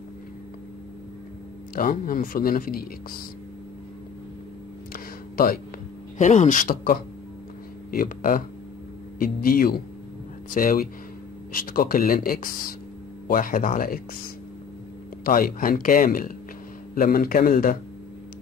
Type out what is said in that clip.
تمام، المفروض هنا في dx. طيب هنا هنشتقها، يبقى ال du هتساوي اشتقاق ال ln x 1 على x. طيب هنكامل، لما نكامل ده.